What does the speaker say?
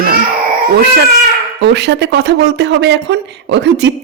না, ওর সাথে কথা বলতে হবে এখন। ও এখন।